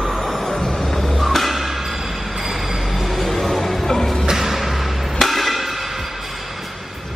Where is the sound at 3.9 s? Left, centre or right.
Centre.